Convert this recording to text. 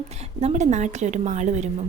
നമ്മുടെ നാട്ടിലൊരു മാള് വരുമ്പം.